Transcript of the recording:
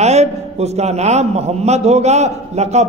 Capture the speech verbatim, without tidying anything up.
उसका नाम मोहम्मद होगा, लक़ब।